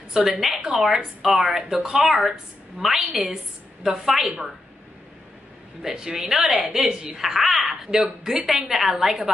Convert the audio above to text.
So the net carbs are the carbs minus the fiber. Bet you ain't know that, did you? Haha. The good thing that I like about